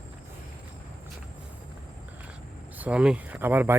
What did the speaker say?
So আমি আবার।